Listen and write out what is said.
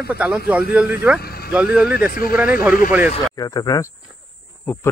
ତ ଚାଲନ୍ତୁ ଜଲ୍ଦି ଜଲ୍ଦି ଯିବା, ଜଲ୍ଦି ଜଲ୍ଦି ଦେଶୀ କୁକୁଡ଼ା ନେଇ ଘରକୁ ପଳେଇ ଆସିବା। ଫ୍ରେଣ୍ଡସ୍। ଉପରେ।